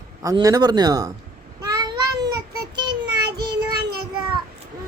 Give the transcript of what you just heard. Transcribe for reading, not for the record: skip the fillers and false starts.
അങ്ങനെ പറഞ്ഞാ? ഞാൻ വന്നിട്ട് ചിന്നാജിന്ന് പറഞ്ഞത്.